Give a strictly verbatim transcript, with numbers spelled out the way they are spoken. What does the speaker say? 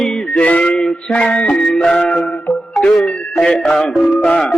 စိမ်ချမ်းသာတို့တဲ့အောင်ပါ။